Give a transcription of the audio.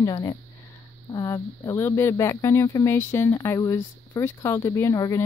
On it. A little bit of background information. I was first called to be an organist.